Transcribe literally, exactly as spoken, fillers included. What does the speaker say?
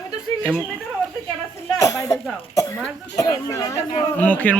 মুখের।